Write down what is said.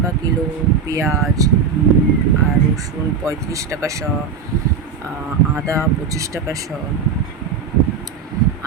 Kilo পেঁয়াজ আর রসুন 35 টাকা শ, আদা 25 টাকা শ।